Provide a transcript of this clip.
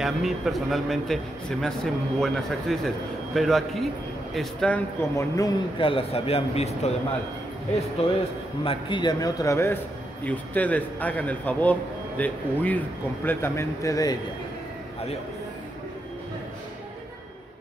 A mí personalmente se me hacen buenas actrices, pero aquí están como nunca las habían visto de mal. Esto es Maquíllame otra vez y ustedes hagan el favor de huir completamente de ella. Adiós.